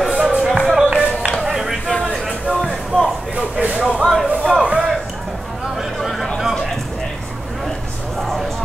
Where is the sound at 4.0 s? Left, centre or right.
Centre.